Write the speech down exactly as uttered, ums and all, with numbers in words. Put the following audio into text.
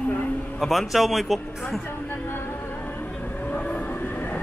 あ、バンチャオも行こう。